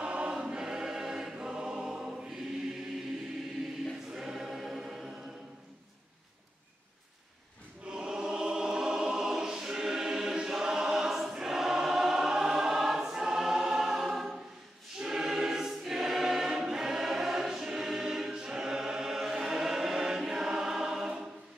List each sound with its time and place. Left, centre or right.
0.0 s choir: right
4.1 s choir: centre
7.8 s choir: centre